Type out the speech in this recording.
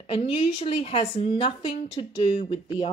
and usually has nothing to do with the